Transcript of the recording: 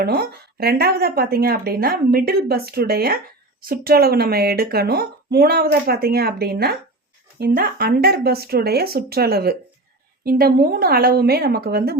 ரெண்டாவதாக பார்த்தீங்க அப்படின்னா மிடில் பஸ்டுடைய சுற்றளவு நம்ம எடுக்கணும். மூணாவதாக பார்த்தீங்க அப்படின்னா இந்த அண்டர் பஸ்டுடைய சுற்றளவு. இந்த மூணு அளவுமே நமக்கு வந்து